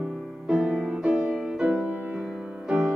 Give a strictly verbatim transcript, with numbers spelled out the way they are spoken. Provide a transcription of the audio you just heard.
(no speech)